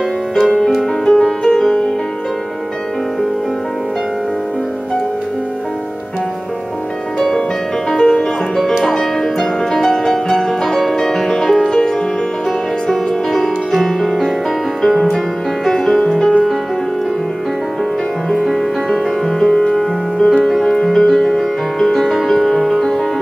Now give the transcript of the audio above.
(no speech)